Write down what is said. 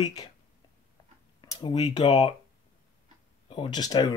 Week we got, or just over